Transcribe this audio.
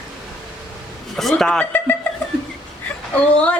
Start. Oh.